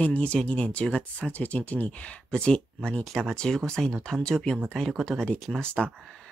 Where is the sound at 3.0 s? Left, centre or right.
Centre.